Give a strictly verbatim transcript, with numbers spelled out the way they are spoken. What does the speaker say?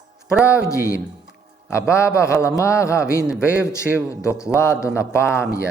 Вправді, А-ба-ба-га-ла-ма-га він вивчив докладно на пам'ять.